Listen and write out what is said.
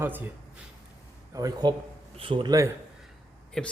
าสิเอาให้ครบสูตรเลย